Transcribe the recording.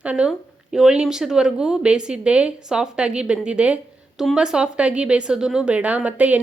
ನಾನು 7 ನಿಮಿಷದವರೆಗೂ ಬೇಯಿಸಿದ್ದೆ, ಸಾಫ್ಟಾಗಿ ಬೆಂದಿದೆ. ತುಂಬ ಸಾಫ್ಟಾಗಿ ಬೇಯಿಸೋದೂ ಬೇಡ, ಮತ್ತು.